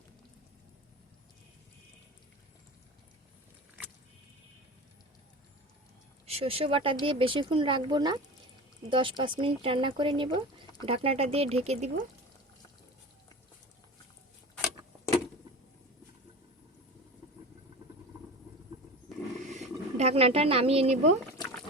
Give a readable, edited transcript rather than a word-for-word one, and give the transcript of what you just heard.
সর্ষে বাটা দিয়ে বেশিক্ষণ রাখবো না, 10-5 মিনিট রান্না করে নেব। ঢাকনাটা দিয়ে ঢেকে দিব। ঢাকনাটা নামিয়ে নিব।